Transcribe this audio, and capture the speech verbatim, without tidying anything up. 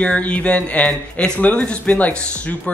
Even, and it's literally just been like super